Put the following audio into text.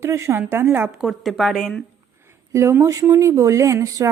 সন্তান লাভ করতে পারেন। লোমশ মুনি বললেন,